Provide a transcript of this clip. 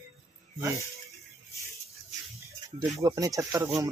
ये डग्गू अपने छत पर घूम।